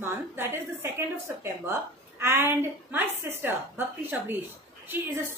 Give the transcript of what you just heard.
Month, that is the 2nd of September, and my sister Bhakti Shabarish, she is a